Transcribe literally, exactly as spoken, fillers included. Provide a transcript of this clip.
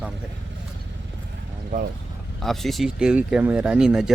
કામ છે. ગાળો આપ સીસીટીવી કેમેરાની નજર.